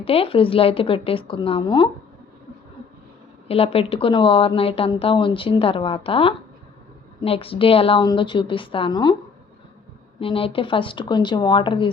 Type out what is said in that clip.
అయితే ఫ్రిడ్జ్లో అయితే పెట్టేసుకుందాము. ఇలా పెట్టుకుని ఓవర్ నైట్ అంతా ఉంచిన తర్వాత నెక్స్ట్ డే ఎలా ఉందో చూపిస్తాను. నేనైతే ఫస్ట్ కొంచెం వాటర్.